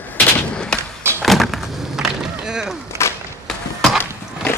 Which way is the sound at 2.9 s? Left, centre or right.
Right.